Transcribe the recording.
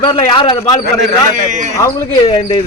பேர்ல யார் அந்த பால் போடுறீங்களோ அவங்களுக்கு இந்த இது.